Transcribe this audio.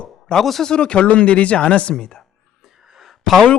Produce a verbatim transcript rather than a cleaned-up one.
라고 스스로 결론 내리지 않았습니다. 바울.